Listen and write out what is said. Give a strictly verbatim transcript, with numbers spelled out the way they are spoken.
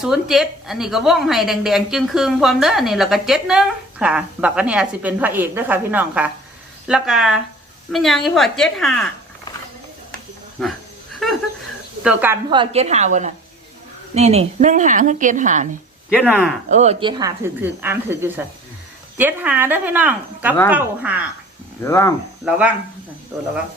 ศูนย์เจ็ดอันนี้ก็ว่องให้แดงๆจึงครึ่งพร้อมเด้อนี่แล้วก็เจ็ดหนึ่งค่ะ บักอันนี้อาจสิเป็นพระเอกเด้อค่ะ พี่น้องค่ะ แล้วก็ มันยังอีพ่อเจ็ดห้า ตัวกันพ่อเจ็ดห้าบ่น่ะ นี่นี่หนึ่งห้าคือเจ็ดห้านี่ เจ็ดห้า เออเจ็ดห้าถึกถึกอ่านถึกอยู่สัเจ็ดห้าเด้อพี่น้องกับเก้าห้า ระวัง ระวังตัวระวัง